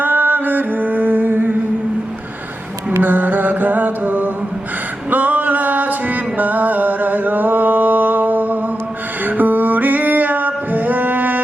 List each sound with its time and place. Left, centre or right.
0.0 s mantra: right
3.0 s music: right